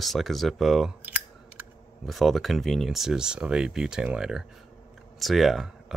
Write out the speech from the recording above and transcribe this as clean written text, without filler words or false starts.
Just like a Zippo with all the conveniences of a butane lighter. So yeah.